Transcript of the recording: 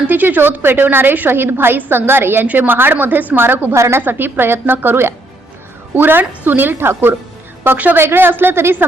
क्रांतीची ज्योत पेटवणारे शहीद भाई संगारे यांचे महाडमध्ये स्मारक उभारण्यासाठी प्रयत्न करूया. उरण, सुनील ठाकूर. पक्ष वेगळे असले तरी.